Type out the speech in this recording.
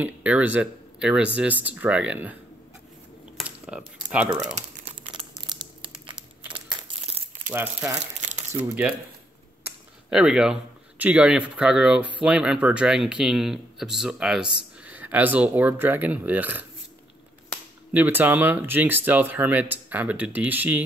Airresist Dragon. Kagero. Last pack. Let's see what we get. There we go. G Guardian for Kagero. Flame Emperor Dragon King Azul Orb Dragon. Ugh. Nubatama, Jinx Stealth Hermit Abadadishi.